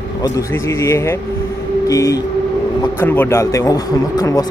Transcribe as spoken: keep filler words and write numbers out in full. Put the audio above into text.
और दूसरी चीज़ ये है कि मक्खन बहुत डालते हैं वो, मक्खन बहुत।